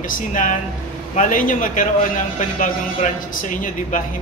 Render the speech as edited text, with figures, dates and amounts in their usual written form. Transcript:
Pangasinan. Malay nyo magkaroon ng panibagong branch sa inyo, di ba?